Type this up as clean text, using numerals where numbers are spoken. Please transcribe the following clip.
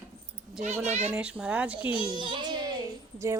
జై బోలో గణేష్ మహారాజ్కి జై.